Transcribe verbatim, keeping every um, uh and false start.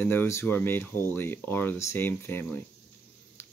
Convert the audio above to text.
And those who are made holy are the same family.